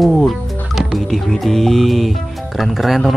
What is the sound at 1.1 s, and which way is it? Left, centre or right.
Speech, centre.